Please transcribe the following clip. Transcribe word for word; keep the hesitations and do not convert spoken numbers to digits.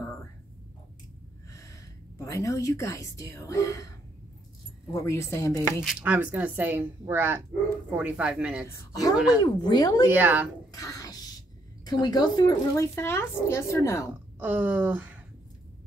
But I know you guys do. What were you saying, baby? I was gonna say we're at forty-five minutes. Are wanna... we really? Yeah. Gosh. Can we go through it really fast? Yes or no? Uh,